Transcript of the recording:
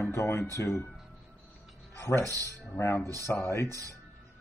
I'm going to press around the sides.